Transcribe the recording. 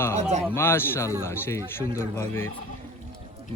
মাশাআল্লাহ, সেই সুন্দরভাবে।